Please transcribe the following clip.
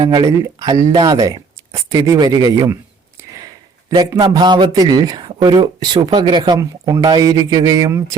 അല്ലാതെ സ്ഥിതി വരികയും ലഗ്നഭാവത്തിൽ ഒരു ശുഭഗ്രഹം ഉണ്ടായിരിക്കുകയും.